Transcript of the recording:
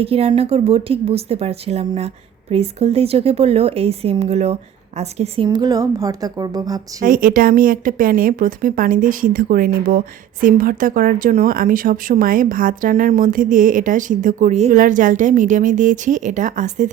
কি রান্না করব ঠিক বুঝতে পারছিলাম না। ফ্রিজ খুলতেই চোখে পড়লো এই সিমগুলো। আজকে সিমগুলো ভর্তা করব ভাবছি। তাই এটা আমি একটা প্যানে প্রথমে পানি দিয়ে সিদ্ধ করে নিব। সিম ভর্তা করার জন্য আমি সব সময় ভাত রান্নার মধ্যে দিয়ে এটা সিদ্ধ করি। চুলার জালটা মিডিয়ামে দিয়েছি, এটা আস্তে।